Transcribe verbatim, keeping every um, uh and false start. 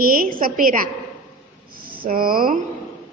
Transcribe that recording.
એ સપેરા. સ.